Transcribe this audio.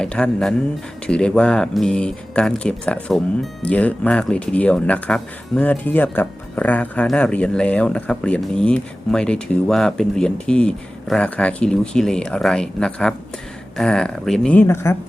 ท่านนั้นถือได้ว่ามีการเก็บสะสมเยอะมากเลยทีเดียวนะครับ เมื่อเทียบกับราคาหน้าเหรียญแล้วนะครับ เหรียญนี้ไม่ได้ถือว่าเป็นเหรียญที่ราคาขี้ริ้วขี้เหร่อะไรนะครับ เหรียญนี้นะครับ